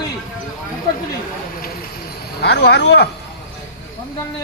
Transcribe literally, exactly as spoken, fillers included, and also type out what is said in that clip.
એકત્રીસ. હારું હારું. પંદર.